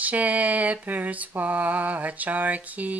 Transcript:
Shepherds watch are keeping.